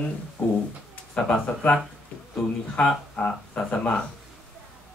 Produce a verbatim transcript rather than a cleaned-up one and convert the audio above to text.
Ku sapasadak tu niha a sasama.